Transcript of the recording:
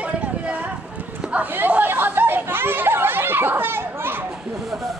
これ。